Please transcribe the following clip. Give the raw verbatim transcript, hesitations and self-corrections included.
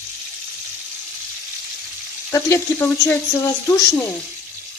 Котлетки получаются воздушные.